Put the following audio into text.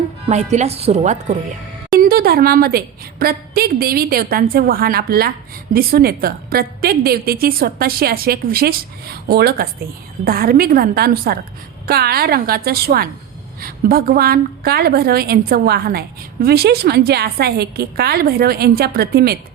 माहितीला सुरुवात करूया. हिंदू धर्मामध्ये प्रत्येक देवी देवतांचे वाहन आपल्याला दिसून येतं. प्रत्येक देवतेची स्वतःची अशी एक विशेष ओळख असते. धार्मिक ग्रंथानुसार काळा रंगाचं श्वान भगवान कालभैरव यांचं वाहन आहे. विशेष म्हणजे असं आहे की कालभैरव यांच्या प्रतिमेत.